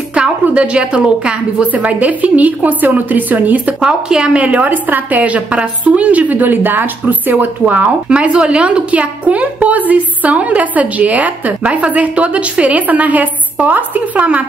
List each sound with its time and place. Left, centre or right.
0.1 s a woman's voice: centre
3.8 s a woman's voice: centre